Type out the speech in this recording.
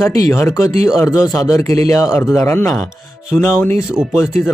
साठी हरकती अर्ज सादर केलेल्या अर्जदारांना सुनावणीस उपस्थित.